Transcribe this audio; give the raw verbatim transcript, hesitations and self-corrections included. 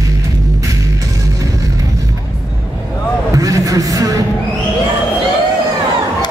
Ready for